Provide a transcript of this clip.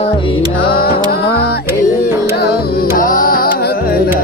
इलाहा इल्लल्लाह।